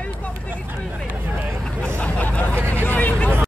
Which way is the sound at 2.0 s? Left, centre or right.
Left.